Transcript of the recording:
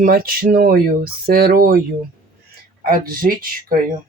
Смачною сирою аджичкою.